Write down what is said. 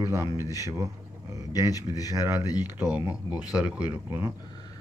Şuradan bir dişi bu. Genç bir dişi, herhalde ilk doğumu bu sarı kuyruklunun.